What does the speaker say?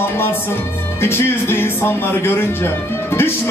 Anlarsın iki yüzlü insanları görünce düşme.